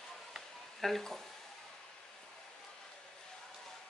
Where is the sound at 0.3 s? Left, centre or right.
Centre.